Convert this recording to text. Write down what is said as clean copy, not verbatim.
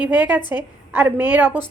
হয়ে গেছে। আর মেয়ের অবস্থা।